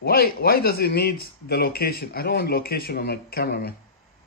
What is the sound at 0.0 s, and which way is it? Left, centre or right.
A man's voice, left.